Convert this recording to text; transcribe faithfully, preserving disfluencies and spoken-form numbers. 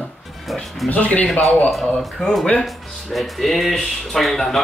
Godt. Men så skal det egentlig bare over og koge. Slet dish. Jeg tror ikke engang, der er nok.